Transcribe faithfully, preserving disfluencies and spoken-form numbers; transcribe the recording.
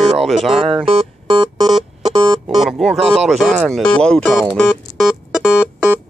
Hear all this iron. But when I'm going across all this iron, it's low toning.